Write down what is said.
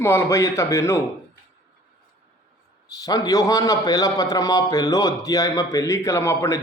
વાલભાઈ તથા બહેનો, સંત યોહાનના પહેલા પત્રમાં પહેલો અધ્યાયમાં પહેલી કલમ આપણને.